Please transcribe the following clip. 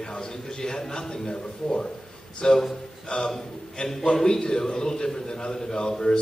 Housing because you had nothing there before. So, and what we do, a little different than other developers,